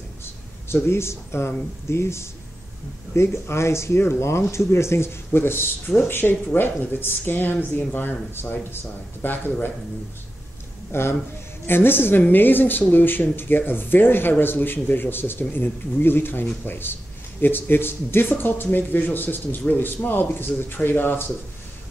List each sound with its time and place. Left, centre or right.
0.2 s a sound: left
1.9 s speech: left
10.9 s speech: left